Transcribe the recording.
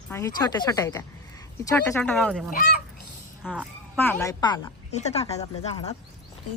हा, ही छोट्या छोट्या आहेत त्या. ही छोट्या छोट्या राहू दे मला. हा पाला आहे पाला, इथं टाकायचं आपल्या झाडात.